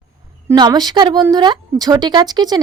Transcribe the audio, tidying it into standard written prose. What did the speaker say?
নমস্কার বন্ধুরা, ঝটিকাজ কিচেনে।